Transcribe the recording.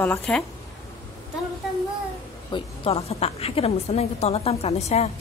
Tola khe? Tola tam. Oi, tola khe ta. Hakhe mwsanai khe tola tam kanai sa.